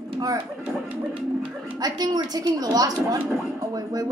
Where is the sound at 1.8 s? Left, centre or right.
Right.